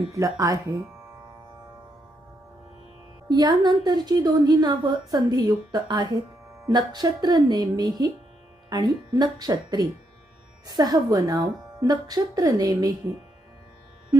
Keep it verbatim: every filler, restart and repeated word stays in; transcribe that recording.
म्हटलं आहे. यानंतरची दोन्ही नावं संधियुक्त आहेत, नक्षत्र नेमिही आणि नक्षत्री. सहावं नाव नक्षत्र नेमिही.